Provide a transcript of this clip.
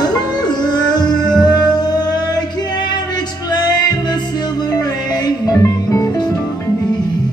I can't explain the silver rain.